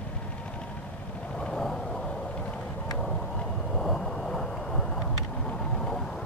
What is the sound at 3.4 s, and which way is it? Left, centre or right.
Boat, centre.